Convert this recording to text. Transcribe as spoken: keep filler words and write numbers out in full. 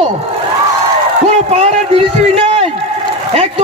কোন পাহাড়ের বিজেপি নাই। একদম।